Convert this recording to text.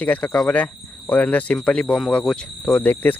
ठीक है, इसका कवर है और अंदर सिंपल ही बॉम्ब होगा कुछ, तो देखते हैं।